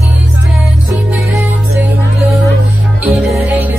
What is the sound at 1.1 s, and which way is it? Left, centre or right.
Music, centre.